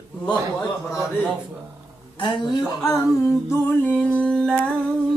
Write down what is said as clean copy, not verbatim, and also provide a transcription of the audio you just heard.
الله أكبر عليك. الحمد لله.